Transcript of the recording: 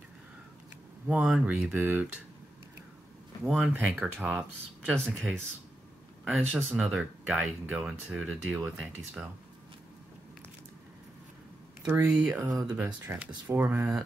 One Reboot. One Pankratops, just in case. It's just another guy you can go into to deal with anti-spell. Three of the best trap this format.